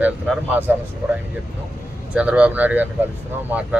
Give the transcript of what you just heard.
వెళ్తున్నారు. మా సమస్యలు కూడా ఆయన చెప్తున్నాం. చంద్రబాబు నాయుడు గారిని కలుస్తున్నాం, మాట్లాడుతున్నాం.